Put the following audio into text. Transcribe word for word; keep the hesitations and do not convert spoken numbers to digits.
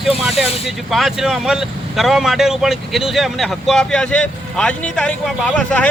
માટે અનુસૂચિ પાંચનો અમલ કરવા માટેનું પણ કીધું છે, અમને હક્કો આપ્યા છે. આજની તારીખમાં બાબા સાહેબ.